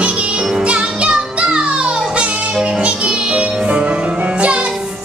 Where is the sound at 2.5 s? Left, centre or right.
Centre.